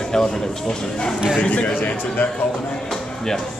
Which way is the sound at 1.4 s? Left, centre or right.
Left.